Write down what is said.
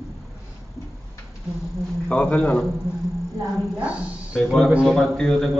¿Sabes hacerlo o no? La mitad. T1 partido T.